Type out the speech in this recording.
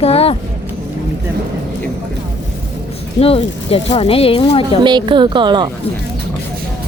Cơ. Nó giờ cho này vậy mà cho. Mẹ cơ có lọ.